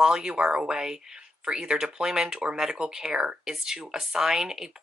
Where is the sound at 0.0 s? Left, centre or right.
Centre.